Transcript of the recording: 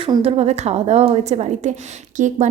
সুন্দরভাবে খাওয়া দাওয়া হয়েছে বাড়িতে, কেক।